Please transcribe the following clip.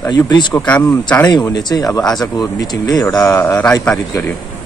यो ब्रिजको काम चाँडै हुने चाहिँ अब आजको मिटिङले एउटा राय पारित गर्यो।